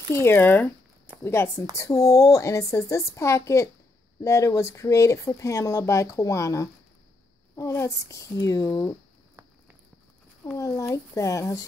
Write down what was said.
Here, we got some tulle, and it says this pocket letter was created for Pamela by Kawanna. Oh, that's cute. Oh, I like that. How she